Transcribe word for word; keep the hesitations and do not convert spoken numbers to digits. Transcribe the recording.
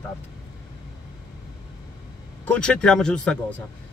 Concentriamoci su sta cosa.